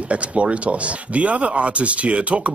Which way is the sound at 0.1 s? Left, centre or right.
Right.